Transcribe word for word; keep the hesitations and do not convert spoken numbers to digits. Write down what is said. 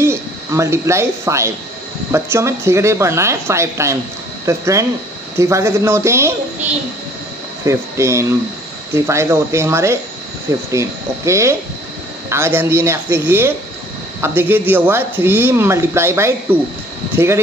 Multiply five. बच्चों में three का टेबल पढ़ना है फाइव टाइम। तो student three five से कितने होते हैं? Fifteen. Fifteen. Three five से होते हैं हमारे फिफ्टीन। ओके, आगे ध्यान दीजिए, नेक्स्ट देखिए। अब देखिए दिया हुआ है three multiply by two, three का।